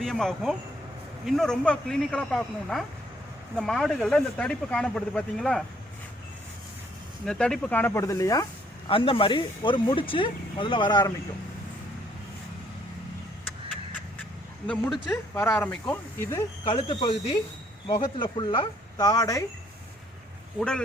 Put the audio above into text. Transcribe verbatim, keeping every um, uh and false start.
அதிகமாகும். இன்னும் ரொம்ப கிளினிக்கலாக பார்க்கணுன்னா இந்த மாடுகளில் இந்த தடிப்பு காணப்படுது பார்த்தீங்களா? இந்த தடிப்பு காணப்படுது இல்லையா? அந்த மாதிரி ஒரு முடிச்சு முதல்ல வர ஆரம்பிக்கும். இந்த முடிச்சு வர ஆரம்பிக்கும். இது கழுத்து பகுதி, முகத்தில் ஃபுல்லாக, தாடை, உடல்.